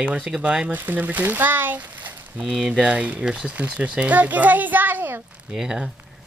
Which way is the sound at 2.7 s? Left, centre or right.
Centre.